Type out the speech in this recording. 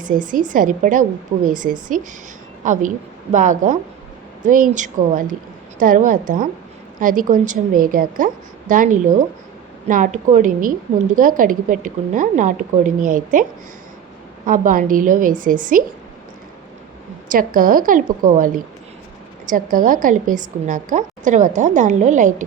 వేసేసి సరిపడా ఉప్పు వేసేసి అవి బాగా వేయించుకోవాలి. తర్వాత అది కొంచెం వేగాక దానిలో నాటుకోడిని ముందుగా కడిగి పెట్టుకున్న నాటుకోడిని అయితే ఆ బాండీలో వేసేసి చక్కగా కలుపుకోవాలి. చక్కగా కలిపేసుకున్నాక తర్వాత దానిలో లైట్.